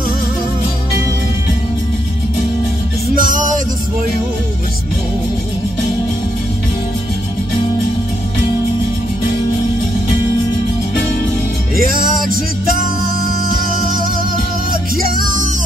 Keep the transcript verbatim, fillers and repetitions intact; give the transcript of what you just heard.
Знайду свою весну. Як же так, як?